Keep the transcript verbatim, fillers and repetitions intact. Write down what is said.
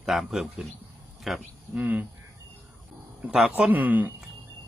ตามเพิ่มขึ้น ครับ อืม ถ้าคน